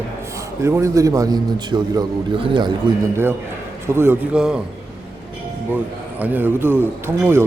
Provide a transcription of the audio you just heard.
일본인들이 많이 있는 지역이라고 우리가 흔히 알고 있는데요. 저도 여기가 뭐 아니요, 여기도 통로.